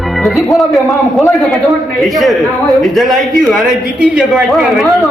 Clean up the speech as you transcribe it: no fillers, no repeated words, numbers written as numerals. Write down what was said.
નથી ખોલા બે માં આમ ખોલાઈ શકે છે. રિઝલ્ટ આવી ગયું, અરે જીતી ગયો. પણ અમારો.